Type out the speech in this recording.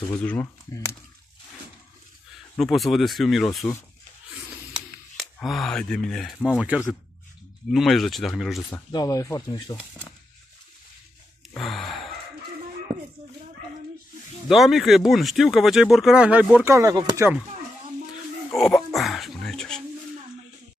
Să vă duci, mă? Nu pot să vă descriu mirosul. Ai de mine. Mamă, chiar că nu mai ești răcit dacă miroși de asta. Da, da, e foarte mișto. Da, mică, e bun. Știu că făceai borcănaș, ai borcan dacă făceam. Opa! Și pune aici așa.